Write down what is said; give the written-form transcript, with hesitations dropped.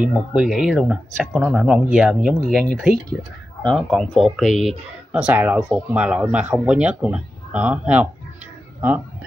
Một bị gãy luôn nè, sắt của nó là nó không dờn giống như gan như thiết vậy. Đó, còn phuộc thì nó xài loại phuộc mà loại mà không có nhớt luôn nè. Đó, thấy không? Đó.